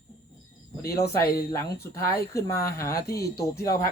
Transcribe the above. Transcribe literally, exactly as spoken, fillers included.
พอดีเราใส่หลังสุดท้ายขึ้นมาหาที่ตูบที่เราพัก